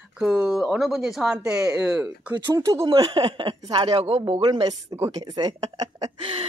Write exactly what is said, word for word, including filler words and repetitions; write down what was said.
그 어느 분이 저한테 그 중투금을 사려고 목을 메쓰고 계세요.